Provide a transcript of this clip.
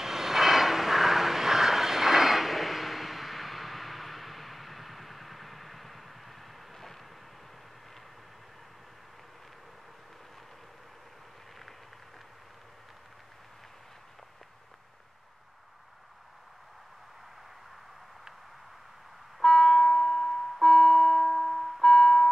(no speech)